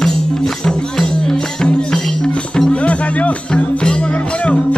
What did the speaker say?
ल साथी हो।